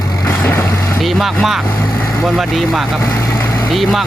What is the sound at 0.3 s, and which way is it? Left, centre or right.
Vehicle, left.